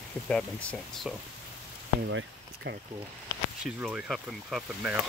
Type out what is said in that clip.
if that makes sense. So anyway, it's kind of cool. She's really huffing and puffing now.